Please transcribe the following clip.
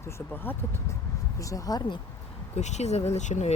Дуже багато тут, дуже гарні кущі за величиною.